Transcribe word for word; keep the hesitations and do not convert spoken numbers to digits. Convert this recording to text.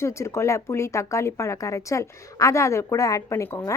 வச்சுருக்கோம்ல புளி தக்காளி பழ கரைச்சல், அதை அதை கூட ஆட் பண்ணிக்கோங்க.